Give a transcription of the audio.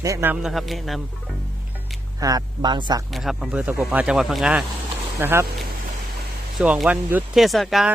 แนะนำนะครับ แนะนำ หาดบางสักนะครับอำเภอตะกั่วป่าจังหวัดพังงา นะครับ ช่วงวันหยุดเทศกาล